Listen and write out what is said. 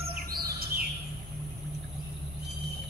(no speech)